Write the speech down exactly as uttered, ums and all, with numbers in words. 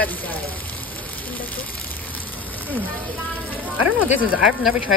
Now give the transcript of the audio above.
Mm. I don't know what this is. I've never tried.